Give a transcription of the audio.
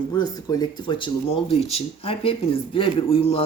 Burası kolektif açılım olduğu için hepiniz birebir uyumlan.